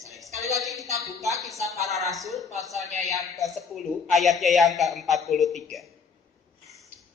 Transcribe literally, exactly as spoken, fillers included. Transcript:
Sekali lagi kita buka Kisah Para Rasul pasalnya yang kesepuluh, ayatnya yang keempat puluh tiga.